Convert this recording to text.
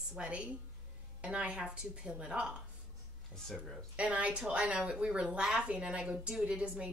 Sweaty, and I have to peel it off. That's so gross. And we were laughing, and I go, dude, it has made